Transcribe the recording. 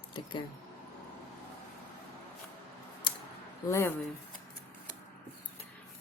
Таке. Леви.